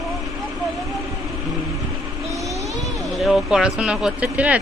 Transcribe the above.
ও পড়াশোনা করছে, ঠিক আছে।